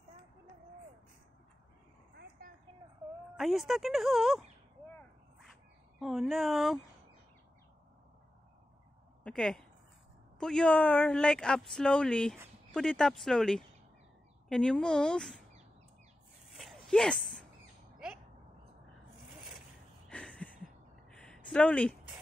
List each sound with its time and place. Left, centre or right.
2.1 s vehicle: right
3.3 s speech: centre
5.9 s speech: centre
9.2 s speech: centre
16.5 s a sound: centre
17.9 s bird: centre
20.1 s a sound: centre